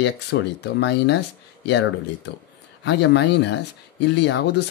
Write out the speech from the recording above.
X ಉಳೀತು, minus 2 ಉಳೀತು. ಹಾಗೆ minus ಇಲ್ಲಿ ಯಾವುದು?